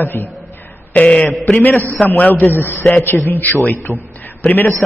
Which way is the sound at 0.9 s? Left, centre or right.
Left.